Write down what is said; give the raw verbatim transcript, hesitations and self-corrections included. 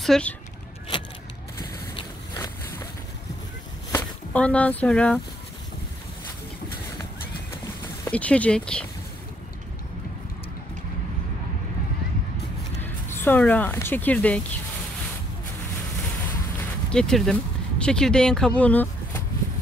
Mısır. Ondan sonra içecek. Sonra çekirdek getirdim. Çekirdeğin kabuğunu